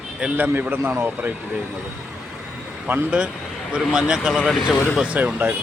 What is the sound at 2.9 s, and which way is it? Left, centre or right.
Speech, right.